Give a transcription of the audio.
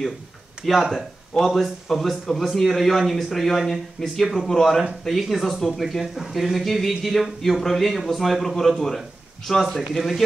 П'яте. Обласні, районні, міськрайонні, міські прокурори та їхні заступники, керівники відділів і управлінь обласної прокуратури. Шосте. Керівники